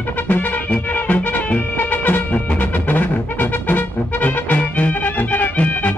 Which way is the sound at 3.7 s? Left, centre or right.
Left.